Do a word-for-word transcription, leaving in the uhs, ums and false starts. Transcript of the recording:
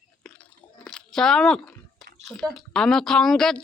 चला मग, आम्ही खाऊन घेत.